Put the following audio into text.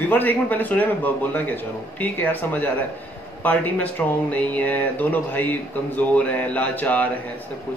Viewers एक minute पहले सुने मैं बोलना क्या चाह रहा हूँ। ठीक है यार, समझ आ रहा है पार्टी में स्ट्रांग नहीं है, दोनों भाई कमजोर हैं, लाचार हैं, सब कुछ।